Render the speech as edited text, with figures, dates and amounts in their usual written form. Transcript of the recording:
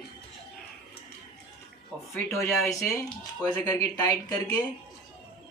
और फिट हो जाए इसे, इसको ऐसे करके टाइट करके।